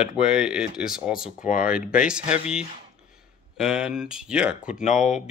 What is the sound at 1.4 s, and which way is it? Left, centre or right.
Speech, left.